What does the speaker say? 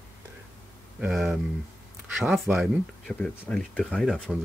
Schafweiden. Ich habe jetzt eigentlich drei davon.